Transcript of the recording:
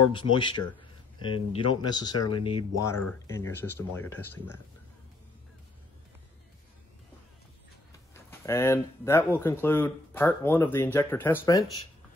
Moisture, and you don't necessarily need water in your system while you're testing that. And that will conclude part one of the injector test bench.